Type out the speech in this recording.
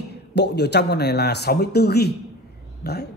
Bộ nhớ trong con này là 64 GB. Đấy.